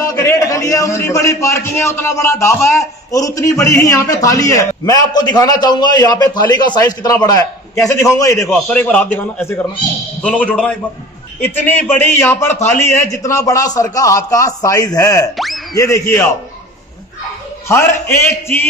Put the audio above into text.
Great गली है, उतनी बड़ी पार्किंग है, उतना बड़ा ढाबा है और उतनी बड़ी ही यहाँ पे थाली है। मैं आपको दिखाना चाहूंगा यहाँ पे थाली का साइज कितना बड़ा है। कैसे दिखाऊंगा ये देखो आप। सर एक बार हाथ दिखाना, ऐसे करना, दोनों को जोड़ना एक बार। इतनी बड़ी यहाँ पर थाली है जितना बड़ा सर का हाथ का साइज है। ये देखिए आप, हर एक चीज।